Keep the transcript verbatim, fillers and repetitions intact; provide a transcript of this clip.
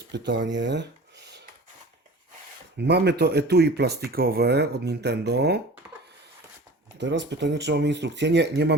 Pytanie. Mamy to etui plastikowe od Nintendo. Teraz pytanie, czy mamy instrukcję? Nie, nie mamy.